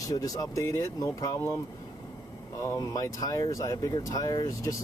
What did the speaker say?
You'll just update it, no problem. My tires, I have bigger tires, just